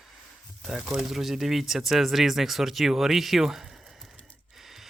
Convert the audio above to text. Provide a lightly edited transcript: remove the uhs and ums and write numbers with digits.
Так, ось, друзі, дивіться, це з різних сортів горіхів.